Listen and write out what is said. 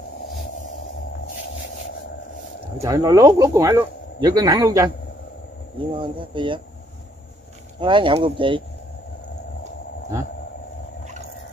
Trời, nó lốt lốt ngoài luôn, giật cái nặng luôn trời. Nhưng mà anh chắc bây giờ nó lấy nhộng cùng chị. Hả?